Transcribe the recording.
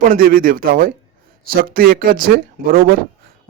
પણ દેવી દેવતા હોય, શક્તિ એક જ છે, બરોબર?